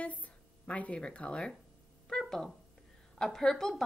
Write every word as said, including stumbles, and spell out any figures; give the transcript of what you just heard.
My favorite color, purple. A purple